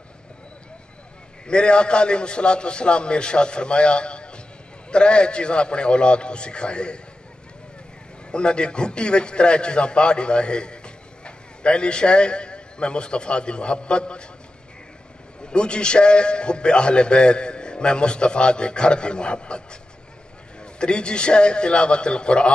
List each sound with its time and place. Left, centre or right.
1.5 s a man's voice: left
8.3 s a man's voice: left
15.4 s a man's voice: left
20.8 s a man's voice: left